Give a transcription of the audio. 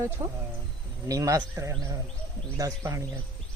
છો? નીમાસ્ત્ર અને 10 પાણી.